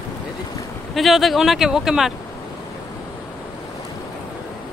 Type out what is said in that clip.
এই যে ওনাকে, ওকে মার।